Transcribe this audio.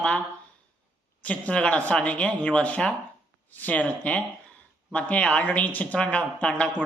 ಚಿತ್ರಗಳ ಸಾಲಿಗೆ ಈ ವರ್ಷ ಸೇರುತ್ತೆ. ಮತ್ತು ಆಲ್ರೆಡಿ ಚಿತ್ರರಂಗ ತಂಡ ಕೂಡ.